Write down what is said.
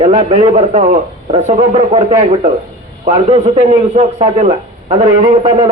ಎಲ್ಲ ಬೆಳೆ ಬರ್ತಾವ, ರಸಗೊಬ್ಬರ ಕೊರತೆ ಆಗ್ಬಿಟ್ಟದ. ಅರ್ಧ ಸುತೆ ನೀಗಿಸೋಕ್ ಸಾಧ್ಯ ಇಲ್ಲ. ಅಂದ್ರೆ ಇದೀಗ ತಾನೇ.